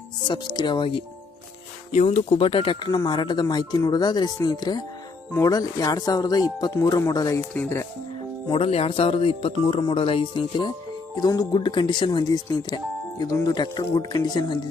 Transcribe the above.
Subscribe ಆಗಿ. ಈ ಒಂದು ಕುಬೋಟಾ ಟ್ರ್ಯಾಕ್ಟರ್ನ ಮಾರಾಟದ ಮಾಹಿತಿ ನೋಡೋದಾದರೆ ಸ್ನೇಹಿತರೆ, ಮಾಡಲ್ 2023ರ ಮಾಡಲ್ ಆಗಿ ಸ್ನೇಹಿತರೆ, ಮಾಡಲ್ 2023ರ ಮಾಡಲ್ ಆಗಿ ಸ್ನೇಹಿತರೆ. ಇದೊಂದು ಗುಡ್ ಕಂಡೀಷನ್ ಹೊಂದಿದೆ ಸ್ನೇಹಿತರೆ. ಇದೊಂದು tractor good condition ಹೊಂದಿದೆ.